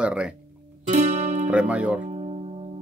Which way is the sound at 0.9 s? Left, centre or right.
Right.